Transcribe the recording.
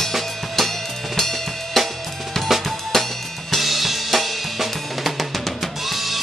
(no speech)